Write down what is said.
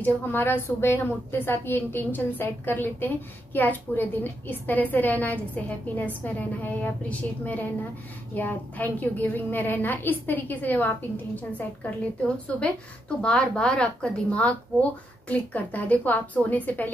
जब हमारा सुबह हम उठते साथ ये इंटेंशन सेट कर लेते हैं कि आज पूरे दिन इस तरह से रहना है, जैसे हैप्पीनेस में रहना है या अप्रिशिएट में रहना है या thank you giving में रहना है, इस तरीके से जब आप इंटेंशन सेट कर लेते हो सुबह, तो बार बार आपका दिमाग वो क्लिक करता है। देखो, आप सोने से पहले।